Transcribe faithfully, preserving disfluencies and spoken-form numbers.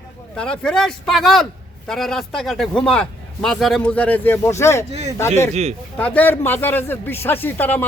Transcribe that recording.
তারা ফ্রেশ পাগল, তারা রাস্তাঘাটে ঘুমায়, মাজারে মুজারে যে বসে, তাদের তাদের মাজারে যে বিশ্বাসী তারা।